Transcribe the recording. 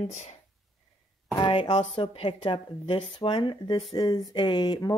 I also picked up this one. This is a